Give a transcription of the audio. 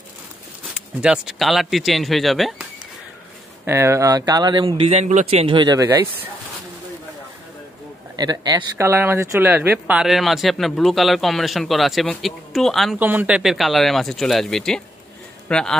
Just কালারটি change হয়ে যাবে, কালার এবং ডিজাইনগুলো চেঞ্জ হয়ে যাবে গাইস। এটা অ্যাশ কালারের মাঝে চলে আসবে, পাড়ের মাঝে আপনার blue colour combination করা আছে এবং একটু আনকমন টাইপের কালারের মাঝে চলে আসবে এটি। আপনার।